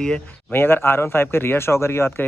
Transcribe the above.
है। वहीं अगर R15 के रियर शॉकर की बात करें।